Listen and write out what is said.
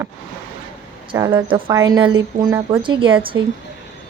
ચાલો, તો ફાઇનલી પૂના પહોંચી ગયા છે.